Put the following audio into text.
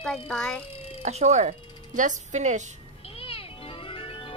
Goodbye. Sure. Just finish.